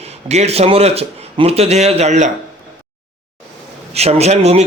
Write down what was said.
गेटसमोरच मृतदेह जाळला. स्मशानभूमी.